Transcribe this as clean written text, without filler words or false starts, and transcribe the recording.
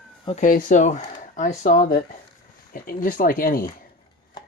Okay, so I saw that, just like any